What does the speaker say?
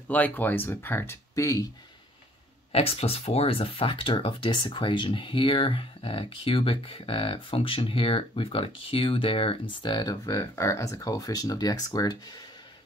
Likewise with part B, x plus 4 is a factor of this equation here, cubic function here. We've got a q there instead of, or as a coefficient of the x squared.